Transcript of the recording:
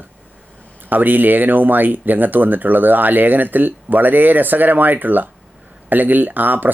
അവർ ഈ ലേഖനവുമായി രംഗത്ത് വന്നിട്ടുള്ളത്. ആ ലേഖനത്തിൽ വളരെ രസകരമായിട്ടുള്ള, അല്ലെങ്കിൽ ആ